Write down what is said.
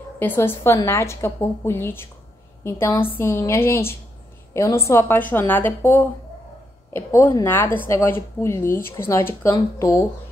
Pessoas fanáticas por político. Então, assim, minha gente, eu não sou apaixonada por nada esse negócio de político, esse negócio de cantor.